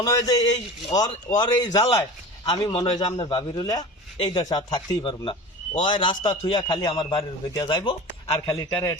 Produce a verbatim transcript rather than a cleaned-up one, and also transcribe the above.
মনে হয় যে এই ওর ওর এই জ্বালায় আমি মনে হয় যে আপনার ভাবির হলে এই দেশে আর থাকতেই পারব না। ওই রাস্তা থুইয়া খালি আমার বাড়ির উপরে দিয়া যাইবো আর খালি টেরে।